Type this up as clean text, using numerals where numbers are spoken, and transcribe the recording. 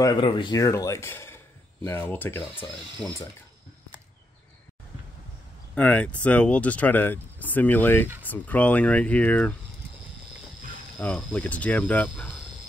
Drive it over here to like, no, we'll take it outside. One sec. All right, so we'll just try to simulate some crawling right here. Oh, look, it's jammed up.